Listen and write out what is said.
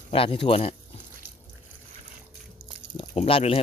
ราดให้ทั่วนะฮะ ผมราดไปเลย